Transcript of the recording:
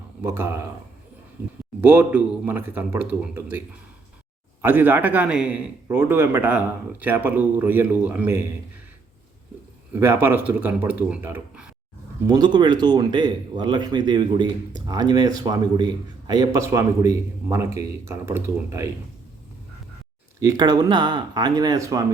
ఒక బోర్డు మనకి కనపడుతూ ఉంటుంది. అది దాటగానే రోడ్డు వెంబట చేపలు, రొయ్యలు అమ్మే వ్యాపారస్తులు కనపడుతూ ఉంటారు. ముందుకు వెళుతూ ఉంటే వరలక్ష్మీదేవి గుడి, ఆంజనేయ స్వామి గుడి, అయ్యప్ప స్వామి గుడి మనకి కనపడుతూ ఉంటాయి. ఇక్కడ ఉన్న ఆంజనేయ స్వామి.